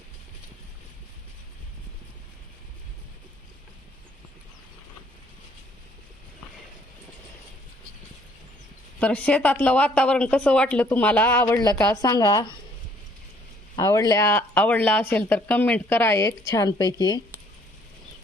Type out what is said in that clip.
तर शेतातलं वातावरण कसं वाटलं तुम्हाला, आवडलं का सांगा. आवडलं असेल तर कमेंट करा एक छानपैकी.